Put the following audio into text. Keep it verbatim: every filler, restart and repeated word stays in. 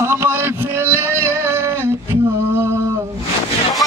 আমায় ফেলে একা।